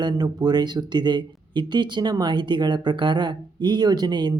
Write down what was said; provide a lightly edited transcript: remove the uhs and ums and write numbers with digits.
ಪೂರೈಸುತ್ತಿದೆ. ಇತ್ತೀಚಿನ ಮಾಹಿತಿಗಳ ಪ್ರಕಾರ ಈ ಯೋಜನೆಯಿಂದ.